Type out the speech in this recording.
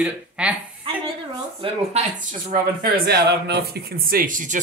I know the rules. Little Lion's just rubbing hers out. I don't know if you can see. She's just